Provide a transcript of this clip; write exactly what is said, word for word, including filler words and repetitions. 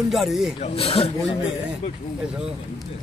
자리 모임에 그래서.